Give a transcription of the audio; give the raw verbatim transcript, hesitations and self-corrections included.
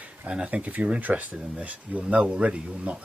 And I think if you're interested in this, you'll know already you're not.